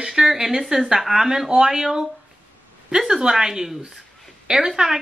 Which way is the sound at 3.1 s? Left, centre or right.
Right.